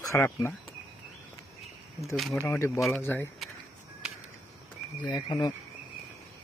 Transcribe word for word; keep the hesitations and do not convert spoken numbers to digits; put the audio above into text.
খারাপ না, কিন্তু মোটামুটি বলা যায় যে এখনো।